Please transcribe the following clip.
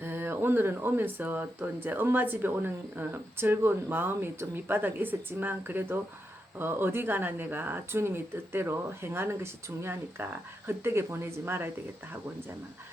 오늘은 오면서 또 이제 엄마 집에 오는 즐거운 마음이 좀 밑바닥에 있었지만 그래도 어디 가나 내가 주님의 뜻대로 행하는 것이 중요하니까 헛되게 보내지 말아야 되겠다 하고 이제 막.